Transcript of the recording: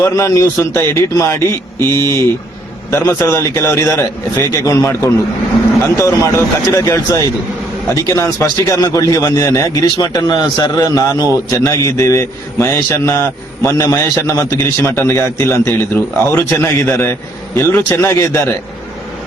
ಸುವರ್ಣ news ಅಂತ edit ಮಾಡಿ ಈ ಧರ್ಮಸ್ಥಳದಲ್ಲಿ ಕೆಲವರು ಇದ್ದಾರೆ ಫೇಕ್ ಅಕೌಂಟ್ ಮಾಡಿಕೊಂಡು, ಅಂತವ್ರು ಮಾಡುವ ಕಚಡ ಕೆಲಸ ಇದು. ಅದಕ್ಕೆ ನಾನು ಸ್ಪಷ್ಟೀಕರಣ ಕೊಡ್ಲಿಕ್ಕೆ ಬಂದಿದ್ದೇನೆ. ಗಿರೀಶ್ ಮಟ್ಟಣ್ಣವರ್ ಸರ್, ನಾನು ಚೆನ್ನಾಗಿ ಇದ್ದೇವೆ. ಮಹೇಶಣ್ಣ, ಮೊನ್ನೆ ಮಹೇಶಣ್ಣ ಮತ್ತು ಗಿರೀಶ್ ಮಟ್ಟನ್ಗೆ ಆಗ್ತಿಲ್ಲ ಅಂತ ಹೇಳಿದ್ರು, ಅವರು ಚೆನ್ನಾಗಿದ್ದಾರೆ, ಎಲ್ಲರೂ ಚೆನ್ನಾಗೇ ಇದ್ದಾರೆ.